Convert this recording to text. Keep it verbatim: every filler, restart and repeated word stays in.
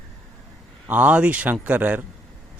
ஆதிசங்கரர்.